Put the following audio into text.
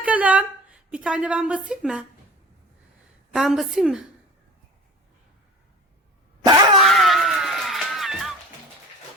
Bakalım. Bir tane ben basayım mı? Ben basayım mı?